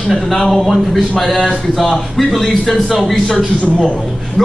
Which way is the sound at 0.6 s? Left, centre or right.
Centre.